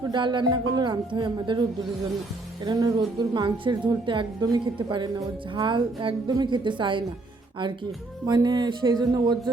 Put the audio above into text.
একটু ডাল রান্না করলে রাঁধতে হয় আমাদের রোদ্দুরের জন্য, কেননা রোদ্দুর মাংসের ঝোলটা একদমই খেতে পারে না, ও ঝাল একদমই খেতে চায় না আর কি, মানে সেই জন্য ওর জন্য।